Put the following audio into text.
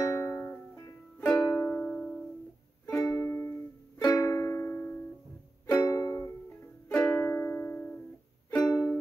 (no speech)